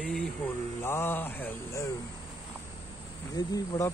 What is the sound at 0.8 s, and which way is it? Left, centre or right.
Speech, centre.